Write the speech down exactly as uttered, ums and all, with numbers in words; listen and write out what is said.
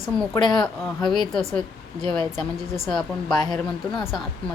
असं मोकळ्या हवेत असं जेवायचं, म्हणजे जसं आपण बाहेर म्हणतो ना, असं आतमध्ये.